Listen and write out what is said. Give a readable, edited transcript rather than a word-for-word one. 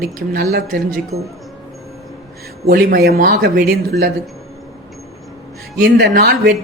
நிற்கும். நல்லா தெரிஞ்சுக்கோ. ஒளிமயமாக விடிந்துள்ளது இந்த நாள்.